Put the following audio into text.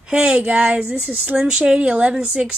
Hey guys, this is Slim Shady 116.